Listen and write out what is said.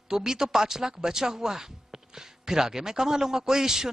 तो भी तो 5 लाख बचा हुआ है, फिर आगे मैं कमा लूंगा, कोई इश्यू।